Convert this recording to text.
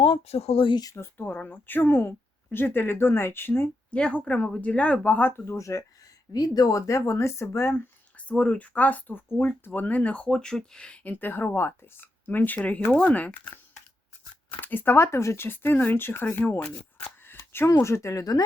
Психологічну сторону. Чому жителі Донеччини, я їх окремо виділяю, багато дуже відео, де вони себе створюють в касту, в культ, вони не хочуть інтегруватись в інші регіони і ставати вже частиною інших регіонів. Чому жителі Донеччини?